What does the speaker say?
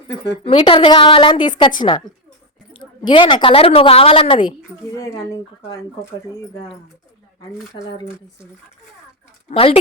మీటర్ది కావాలని తీసుకొచ్చిన. ఇదేనా కలరు నువ్వు కావాలన్నది? ఇదే కానీ ఇంకొకటి ఇక అన్ని కలర్లు ఉంటాయి చూడు. మల్టీ.